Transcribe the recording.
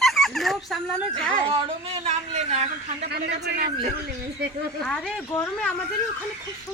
লোভ সামলানো যায়? গরমে নামলে না, এখন ঠান্ডা পড়ে গেছে, নামলে। আরে গরমে আমাদের ওখানে খুব।